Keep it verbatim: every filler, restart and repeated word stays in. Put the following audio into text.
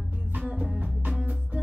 Bize ev.